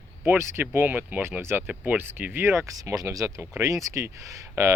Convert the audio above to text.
Польський Бомет, можна взяти польський Віракс, можна взяти український.